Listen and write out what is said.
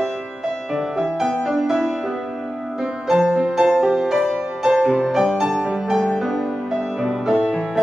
(no speech)